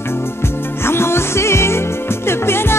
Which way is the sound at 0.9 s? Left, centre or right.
Left.